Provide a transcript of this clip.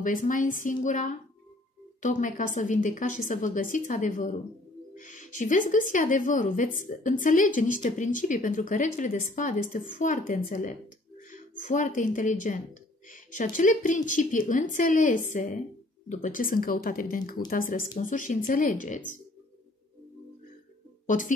Veți mai însingura, tocmai ca să vindecați și să vă găsiți adevărul. Și veți găsi adevărul, veți înțelege niște principii, pentru că regele de spade este foarte înțelept, foarte inteligent. Și acele principii înțelese, după ce sunt căutate, evident, căutați răspunsuri și înțelegeți, pot fi